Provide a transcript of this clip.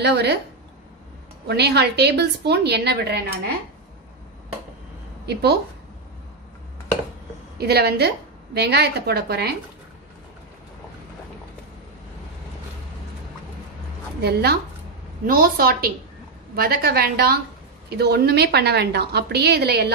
ஒரு 1.25 table spoon எண்ணெய் விடுறேன் நான். இப்போ இதில் வந்து வெங்காயத்தை போட போகிறேன். இதெல்லாம் நோ சாட்டிங், வதக்க வேண்டாம், இது ஒன்றுமே பண்ண வேண்டாம். அப்படியே இதில்.